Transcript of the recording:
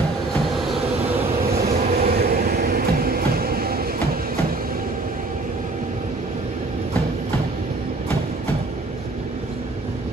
(no speech)